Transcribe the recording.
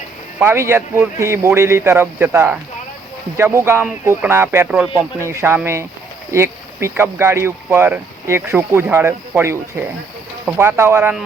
પાવીજેતપુરથી બોડેલી તરફ જતા જબુગામ કુકણા પેટ્રોલ પંપની સામે એક પિકઅપ ગાડી ઉપર એક સૂકું ઝાડ પડ્યું છે. વાતાવરણમાં.